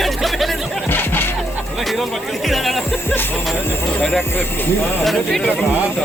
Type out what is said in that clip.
హీరోలు. డైరెక్టర్.